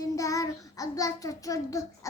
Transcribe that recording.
3 12, 1 10 14।